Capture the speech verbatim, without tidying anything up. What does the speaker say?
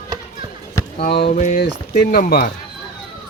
তাওমিজ তিন নম্বর।